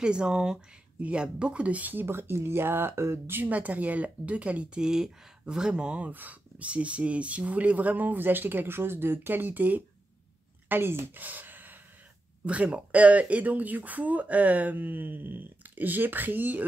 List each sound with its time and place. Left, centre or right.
0.0 s speech: centre; by 2.0 s right
2.0 s speech: right
3.4 s speech: right
4.8 s speech: centre; by 9.8 s right
10.7 s speech: right
11.1 s a sound: right
12.4 s speech: right